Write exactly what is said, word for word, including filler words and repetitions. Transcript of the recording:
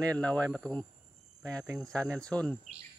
Naway matagumpay ating channel soon.